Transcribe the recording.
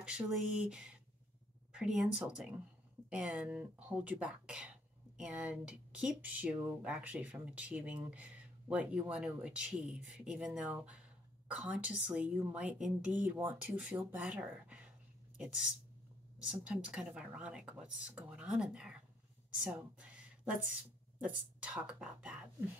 Actually pretty insulting and hold you back and keeps you actually from achieving what you want to achieve, even though consciously you might indeed want to feel better. It's sometimes kind of ironic what's going on in there. So let's talk about that.